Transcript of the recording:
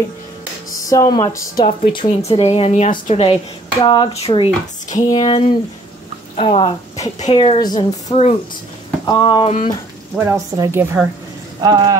So much stuff between today and yesterday. Dog treats, canned pears and fruit. What else did I give her?